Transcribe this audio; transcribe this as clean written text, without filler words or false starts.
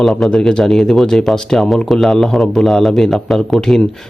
আপনাদেরকে জানিয়ে দেব, যে পাঁচটি আমল করলে আল্লাহ রাব্বুল আলামিন আপনার কঠিন